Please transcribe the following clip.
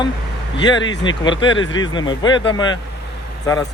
Є різні квартири з різними видами. Зараз.